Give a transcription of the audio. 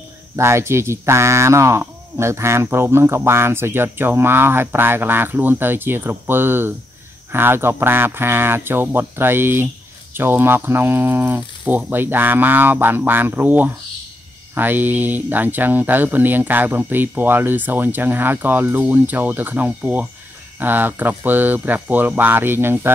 ដែលជាជីតាណនៅឋានព្រហ្មហ្នឹងក៏បានសយុទ្ធចុះមកហើយប្រែកាឡាខ្លួនទៅជាក្រពើហើយក៏ប្រាប់ថាចូលបុត្រីចូលមកក្នុងពោះបិតាមកបានរស់ហើយដល់អញ្ចឹងទៅពនាងកែវ7ពណ៌ឮសូរអញ្ចឹងហើយក៏លូនចូលទៅក្នុងពោះក្រពើព្រះពលបារាជហ្នឹងទៅ។